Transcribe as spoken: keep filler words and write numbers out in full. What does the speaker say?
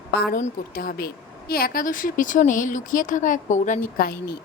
পালন করতে হবে। এই একাদশীর পিছনে লুকিয়ে থাকা এক পৌরাণিক কাহিনী।